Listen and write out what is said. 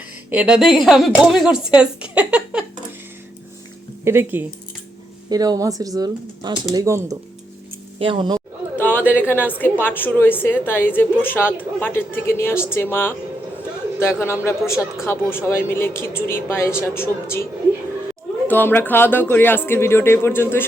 এটা দেখে আমি বমি করছি আজকে। এটা কি? এটাও মাছের ঝোল, আসলেই গন্ধ এখনো। তো আমাদের এখানে আজকে পাট শুরু হয়েছে, তাই এই যে প্রসাদ পাটের থেকে নিয়ে আসছে মা। তো এখন আমরা প্রসাদ খাবো সবাই মিলে, খিচুড়ি, পায়েস আর সবজি। তো আমরা খাওয়া দাওয়া করি। আজকের ভিডিওটা এই পর্যন্ত।